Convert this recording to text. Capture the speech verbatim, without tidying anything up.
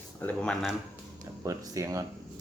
อะไรประมาณนั้น เปิดเสียงก่อน